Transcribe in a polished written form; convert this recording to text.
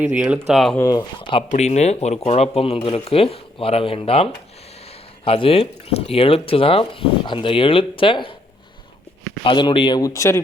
இது எழுத்தாகும் அப்படின்னு ஒரு குழப்பம் உங்களுக்கு வர வேண்டாம். அது எழுத்து தான். அந்த எழுத்தை அதனுடைய உச்சரிப்பு.